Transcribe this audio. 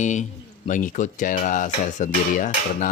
Mengikut cara saya sendiri ya, kerana.